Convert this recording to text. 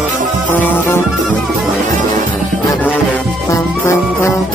(no speech)